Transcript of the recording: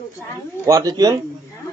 Quạt thì chuyến.